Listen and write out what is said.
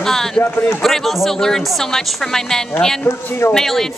But I've also learned so much from my men and male and